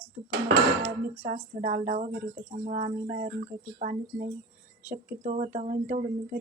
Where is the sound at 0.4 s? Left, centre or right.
Right.